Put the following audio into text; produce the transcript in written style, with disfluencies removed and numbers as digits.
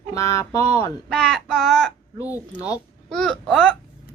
มาป้อน บาปอ ลูกนก อือโอ